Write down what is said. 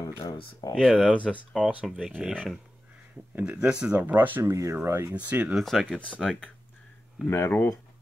That was awesome. Yeah, that was an awesome vacation. Yeah. And this is a Russian meteorite. You can see it looks like it's like metal.